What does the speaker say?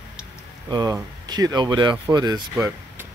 kit over there for this, but